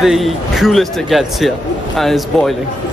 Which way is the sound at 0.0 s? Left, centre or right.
Centre.